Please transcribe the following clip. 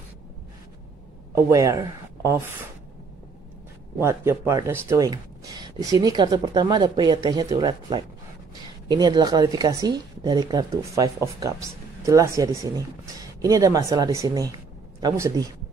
Aware of what your partner's doing. Di sini kartu pertama ada pay attention to red flag. Ini adalah klarifikasi dari kartu Five of Cups. Jelas ya di sini. Ini ada masalah di sini. Kamu sedih.